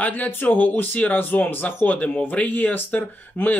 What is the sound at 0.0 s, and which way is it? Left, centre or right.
Speech, left.